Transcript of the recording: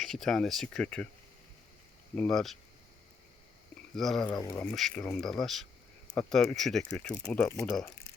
İki tanesi kötü. Bunlar zarara uğramış durumdalar. Hatta üçü de kötü. Bu da.